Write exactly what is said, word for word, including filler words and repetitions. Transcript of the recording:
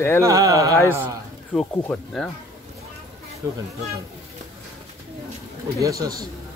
L Reis für Kuchen. Ja? Kuchen, Kuchen. Oh, Jesus.